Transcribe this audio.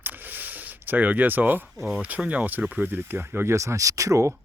제가 여기에서 초록양호수를 보여드릴게요. 여기에서 한 10km.